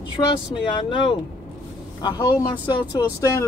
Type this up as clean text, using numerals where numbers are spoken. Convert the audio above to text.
Trust me, I know. I hold myself to a standard.